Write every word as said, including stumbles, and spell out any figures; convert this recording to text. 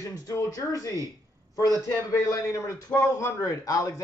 Dual jersey for the Tampa Bay Lightning, number to twelve hundred, Alexander.